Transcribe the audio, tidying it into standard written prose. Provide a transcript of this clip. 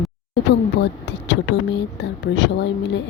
এবং বড়দির ছোট মেয়ে, তারপরে সবাই মিলে।